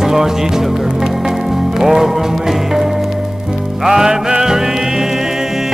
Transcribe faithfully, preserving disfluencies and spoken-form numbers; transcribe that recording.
Lord, you took her far from me. Bye, Mary.